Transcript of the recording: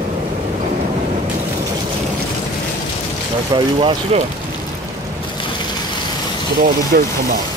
That's how you wash it up. But all the dirt come out.